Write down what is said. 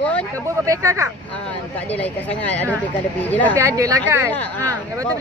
Kebun berapa ekar, Kak? Tak adalah ekar sangat, ada ekar lebih je lah. Tapi ada lah kan. Adalah. Lepas tu.